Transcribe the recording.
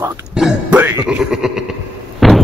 Fuck.